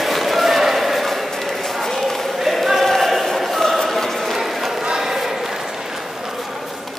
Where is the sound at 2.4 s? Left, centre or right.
Centre.